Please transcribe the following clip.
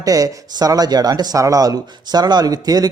అంటే సరళ జడ అంటే సరళాలు. సరళాలు ఇవి తేలిక.